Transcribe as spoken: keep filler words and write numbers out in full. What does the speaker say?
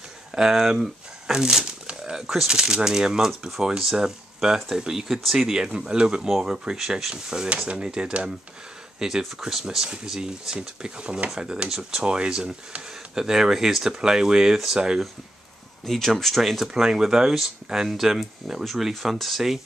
Um, and uh, Christmas was only a month before his uh, birthday, but you could see that he had a little bit more of appreciation for this than he did um, he did for Christmas, because he seemed to pick up on the fact that these were toys and that they were his to play with. So he jumped straight into playing with those, and um, that was really fun to see.